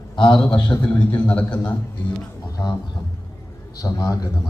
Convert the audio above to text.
6 വർഷത്തിൽ ഒരിക്കൽ നടക്കുന്ന ഈ മഹാമഹം സമാഗതമായി.